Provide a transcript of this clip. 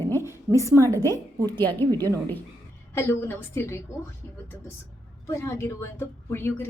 Miss ಮಾಡದೆ ಪೂರ್ತಿಯಾಗಿ video ನೋಡಿ. ಹಲೋ, ನಮಸ್ತೆ ಎಲ್ರಿಗೂ. ಇವತ್ತೊಂದು ಸೂಪರ್ ಆಗಿರುವಂಥ ಪುಳಿಯೋಗರೆ.